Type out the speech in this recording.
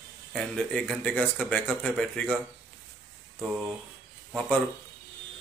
And 1 घंटे का इसका बैकअप है बैटरी का। तो वहाँ पर।